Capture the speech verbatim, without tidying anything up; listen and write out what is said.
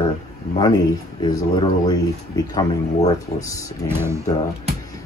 Money is literally becoming worthless, and uh,